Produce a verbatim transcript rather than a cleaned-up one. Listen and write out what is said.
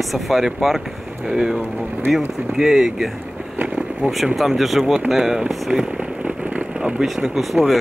Сафари-парк в Вилдгейге. В общем, там, где животные в своих обычных условиях.